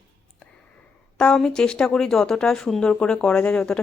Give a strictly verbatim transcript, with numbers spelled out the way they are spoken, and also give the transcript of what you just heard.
তাও আমি চেষ্টা করি যতটা সুন্দর করে করা যায়, যতটা।